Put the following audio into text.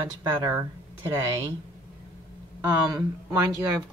Much better today. Mind you, I've